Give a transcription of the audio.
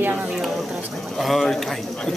Han habido otras compañías. Ay,